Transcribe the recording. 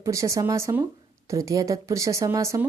పురుష సమాసము, తృతీయ తత్పురుష సమాసము.